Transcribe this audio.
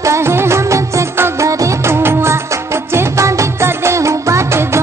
कहे हमें चको घरे कुआ पूछे।